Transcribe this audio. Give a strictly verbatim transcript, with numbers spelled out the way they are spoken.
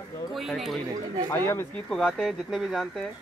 कोई नहीं। कोई नहीं। आइए हम इस गीत को गाते हैं, जितने भी जानते हैं।